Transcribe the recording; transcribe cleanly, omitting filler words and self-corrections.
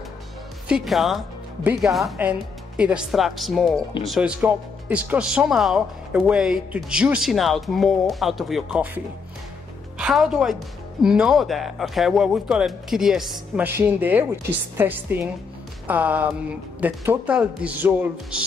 Thicker, bigger, and it extracts more. So it's got somehow a way to juicing out more out of your coffee. How do I know that? Okay, well, we've got a TDS machine there, which is testing the total dissolved